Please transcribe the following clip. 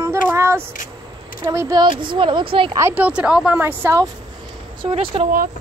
Little house that we built. This is what it looks like. I built it all by myself. So we're just gonna walk.